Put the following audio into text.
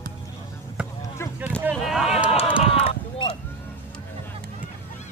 Shoot, get it, get it.